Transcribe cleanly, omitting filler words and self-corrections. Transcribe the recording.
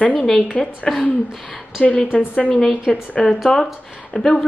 Semi-Naked, czyli ten Semi-Naked tort był w